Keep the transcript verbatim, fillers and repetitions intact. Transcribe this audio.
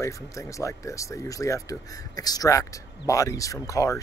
From things like this. They usually have to extract bodies from cars.